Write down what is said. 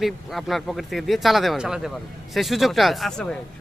আপনার পকেট থেকে দিয়ে চালাতে পারবেন। চালাতে পারবো। সেই সুযোগটা আছে। আছে ভাই।